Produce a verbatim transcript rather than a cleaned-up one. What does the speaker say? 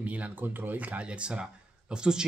Milan contro il Cagliari sarà Loftus-Cheek.